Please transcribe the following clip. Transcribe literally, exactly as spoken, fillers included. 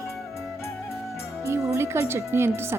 ಈ ಹುರುಳಿಕಾಳು ಚಟ್ನಿ ಅಂತೂ.